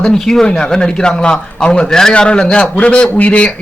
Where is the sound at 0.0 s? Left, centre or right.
Centre.